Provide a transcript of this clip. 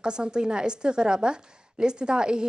قسنطينة استغرابه لاستدعائه.